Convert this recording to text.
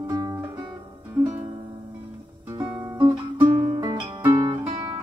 (no speech)